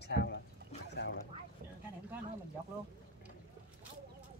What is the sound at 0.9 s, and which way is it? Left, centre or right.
Boat, left.